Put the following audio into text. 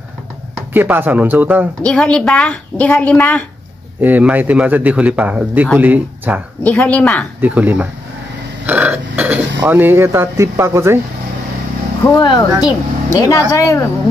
के पासा हुनुहुन्छ उता? दिखली पा, दिखलीमा। ए, माइतीमा चाहिँ दिखुली पा, दिखुली छा। दिखलीमा। दिखुलीमा। अनि यता तिप्पाको चाहिँ? भेना चाहिँ।